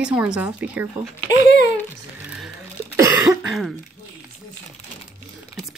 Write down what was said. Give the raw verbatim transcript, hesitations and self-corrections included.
These horns off, be careful. It's